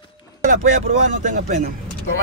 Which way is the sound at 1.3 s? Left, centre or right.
Right.